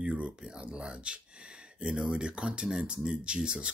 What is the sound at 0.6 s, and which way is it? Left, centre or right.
Speech, right.